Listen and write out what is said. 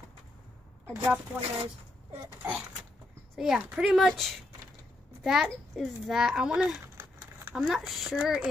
I dropped one, guys. So yeah, pretty much that is that. I'm not sure.